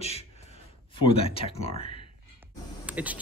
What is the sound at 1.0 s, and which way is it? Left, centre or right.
Speech, centre.